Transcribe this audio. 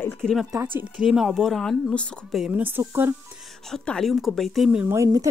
الكريمة بتاعتي، الكريمة عبارة عن نص كوباية من السكر، حط عليهم كوبايتين من المية.